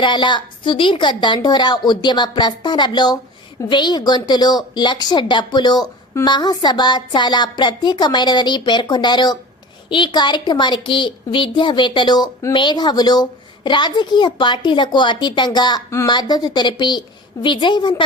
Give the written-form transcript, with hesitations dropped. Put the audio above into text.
సుదీర్ఘ దండోరా ఉద్యమ ప్రస్థానంలో 1000 గొంతులు 1,00,000 డప్పులు మహాసభ చాలా ప్రత్యేకమైనదని పేర్కొన్నారు. ఈ కార్యక్రమానికి విద్యావేత్తలు, మేధావులు, రాజకీయ పార్టీలకు అతీతంగా మద్దతు తెలిపి విజయవంతం.